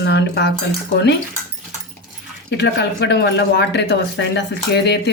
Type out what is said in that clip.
బాగా కలుపుకొని ఇట్లా కలుపుకోవడం వల్ల వాటర్ అయితే వస్తాయండి. అసలు చేదైతే.